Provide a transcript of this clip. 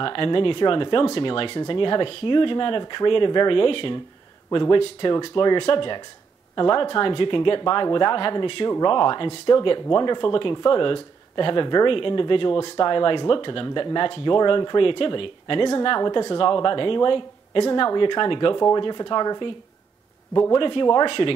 And then you throw in the film simulations and you have a huge amount of creative variation with which to explore your subjects. A lot of times you can get by without having to shoot raw and still get wonderful looking photos that have a very individual stylized look to them that match your own creativity. And isn't that what this is all about anyway? Isn't that what you're trying to go for with your photography? But what if you are shooting